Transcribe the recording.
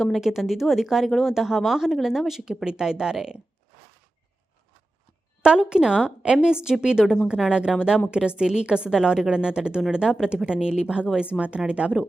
ಗಮನಕ್ಕೆ ತಂದಿದ್ದು, ಅಧಿಕಾರಿಗಳು ಅಂತಹ ವಾಹನಗಳನ್ನು ವಶಕ್ಕೆ ಪಡೀತಾ ಇದ್ದಾರೆ. ತಾಲೂಕಿನ ಎಂಎಸ್ಜಿಪಿ ದೊಡ್ಡಮಂಕನಾಳ ಗ್ರಾಮದ ಮುಖ್ಯ ರಸ್ತೆಯಲ್ಲಿ ಕಸದ ಲಾರಿಗಳನ್ನು ತಡೆದು ನಡೆದ ಪ್ರತಿಭಟನೆಯಲ್ಲಿ ಭಾಗವಹಿಸಿ ಮಾತನಾಡಿದ ಅವರು,